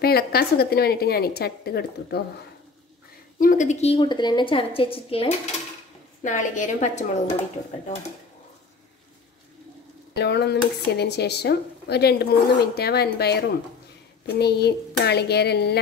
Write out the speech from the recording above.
അപ്പോൾ ഇളക്കാൻ സുഖത്തിന് വേണ്ടിയിട്ട് ഞാൻ ഈ ചട്ടുക എടുത്തു കേട്ടോ. നമുക്കിത് ഈ കൂട്ടത്തിൽ തന്നെ ചതച്ച് വെച്ചിട്ടുള്ള നാളികേരം പച്ചമുളകും കൂടി ഇട്ട് കൊടുക്കാം കേട്ടോ. നല്ലോണം ഒന്ന് മിക്സ് ചെയ്തതിന് ശേഷം ഒരു 2-3 മിനിറ്റ് ആ വൻപയറും പിന്നെ ഈ നാളികേരം.